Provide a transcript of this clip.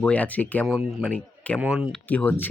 বই আছে, কেমন মানে কেমন কি হচ্ছে।